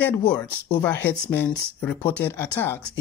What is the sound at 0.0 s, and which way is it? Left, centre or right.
Speech, centre.